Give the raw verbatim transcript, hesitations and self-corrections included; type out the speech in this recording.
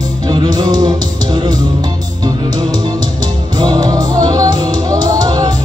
Tururu, tururu, tururu.